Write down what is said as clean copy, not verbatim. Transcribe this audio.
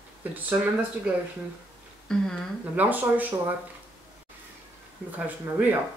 Did some investigation. The long story short, because Maria.